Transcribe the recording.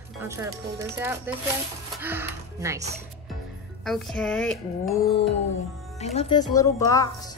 I'll try to pull this out this way. Nice. Okay. Ooh, I love this little box.